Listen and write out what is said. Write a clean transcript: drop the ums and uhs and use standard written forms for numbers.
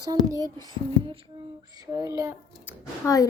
Diye düşünüyorum. Şöyle. Hayır.